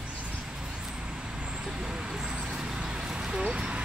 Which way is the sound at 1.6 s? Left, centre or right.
Centre.